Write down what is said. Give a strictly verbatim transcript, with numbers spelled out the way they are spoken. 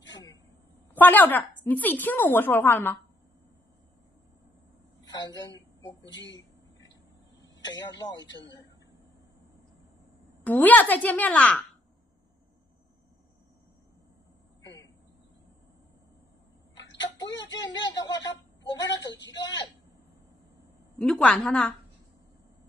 嗯。话撂这儿，你自己听懂我说的话了吗？反正我估计得要闹一阵子。不要再见面啦！嗯。他不要见面的话，他我怕他走极端。你管他呢？